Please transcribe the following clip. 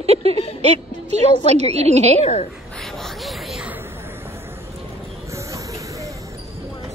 It feels like you're eating hair.